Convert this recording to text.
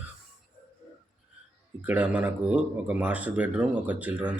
ఇక్కడ మనకు ఒక మాస్టర్ బెడ్రూమ్, ఒక చిల్డ్రన్స్.